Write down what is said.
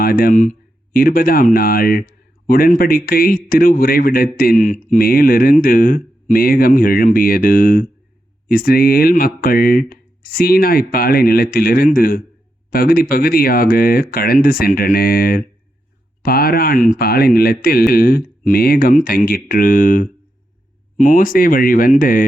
மாதம் 20ஆம் நாள் உடன்படிக்கை திருவுறைவிடத்தின் மேலிருந்து மேகம் எழும்பியது. இஸ்ரேல் மக்கள் சீனாய் பாலை நிலத்திலிருந்து பகுதி பகுதியாக கடந்து சென்றனர். பாரான் பாலை நிலத்தில் மேகம் தங்கிற்று. மோசே வழி வந்த